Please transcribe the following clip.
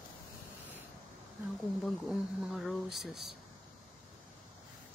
Akong bagong mga roses.